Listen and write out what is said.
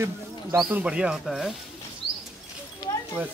दातुन बढ़िया होता है।